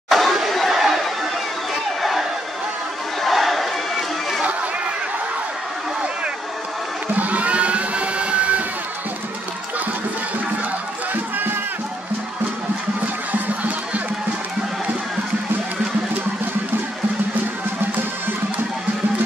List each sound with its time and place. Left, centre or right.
0.1 s chatter: centre
2.0 s a sound: centre
7.2 s music: right
13.3 s music: right